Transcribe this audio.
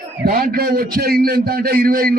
దాంట్లో వచ్చే ఇండ్లు ఎంత అంటే 20 ఇండ్లు.